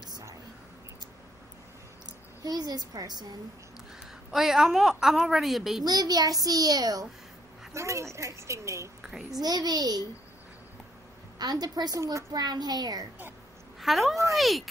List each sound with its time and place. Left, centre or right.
2.0 s a woman's voice: right
4.3 s a woman's voice: centre
5.9 s a child's voice: right
7.7 s speech: right
9.3 s a child's voice: right
11.3 s a child's voice: right
12.0 s speech: right
12.3 s a child's voice: right
13.7 s a woman's voice: centre